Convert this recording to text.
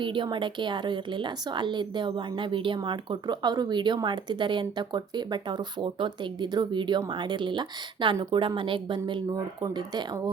Video ಮಾಡೋಕ್ಕೆ ಯಾರೂ ಇರಲಿಲ್ಲ. ಸೊ ಅಲ್ಲಿದ್ದೆ ಒಬ್ಬ ಅಣ್ಣ ವೀಡಿಯೋ ಮಾಡಿಕೊಟ್ರು. ಅವರು ವೀಡಿಯೋ ಮಾಡ್ತಿದ್ದಾರೆ ಅಂತ ಕೊಟ್ವಿ, ಬಟ್ ಅವರು ಫೋಟೋ ತೆಗೆದಿದ್ರು, ವೀಡಿಯೋ ಮಾಡಿರಲಿಲ್ಲ. ನಾನು ಕೂಡ ಮನೆಗೆ ಬಂದಮೇಲೆ ನೋಡಿಕೊಂಡಿದ್ದೆ.